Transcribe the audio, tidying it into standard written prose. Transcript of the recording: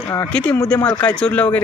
किती मुद्देमाल काय चोरीला वगैरे?